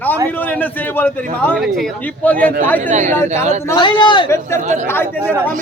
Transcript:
நாம் இருவர் என்ன செய்ய போறோம் தெரியுமா? இப்போது என் தாய் தந்தை இல்லாத காரணத்தினால் பெற்றெடுத்த தாய் தந்தை நாம்.